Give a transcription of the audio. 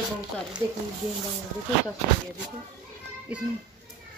बहुत सारे देखो, गेंदा देखो, कैसा हो गया, देखो इसमें।